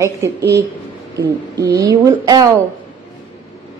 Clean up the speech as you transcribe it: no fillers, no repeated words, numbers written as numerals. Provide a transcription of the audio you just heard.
هيكتب إيه؟ ال E وال L.